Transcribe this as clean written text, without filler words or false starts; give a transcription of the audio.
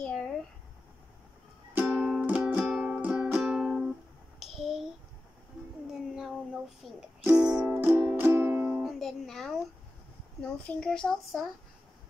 Here. Okay, and then now no fingers. And then now no fingers also.